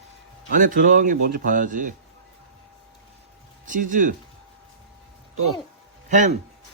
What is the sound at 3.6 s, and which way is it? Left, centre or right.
Speech, right.